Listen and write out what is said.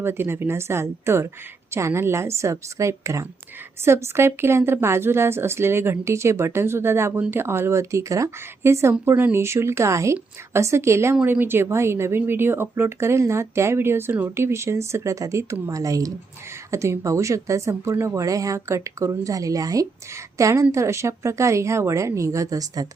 वरती नवीन असाल तर चॅनलला सबस्क्राईब करा. सबस्क्राईब केल्यानंतर बाजूला असलेले घंटीचे बटनसुद्धा दाबून ते ऑलवरती करा. हे संपूर्ण निशुल्क आहे. असं केल्यामुळे मी जेव्हाही नवीन व्हिडिओ अपलोड करेल ना, त्या व्हिडिओचं नोटिफिकेशन सगळ्यात आधी तुम्हाला येईल. आता तुम्ही पाहू शकता, संपूर्ण वड्या ह्या कट करून झालेल्या आहे. त्यानंतर अशा प्रकारे ह्या वड्या निघत असतात.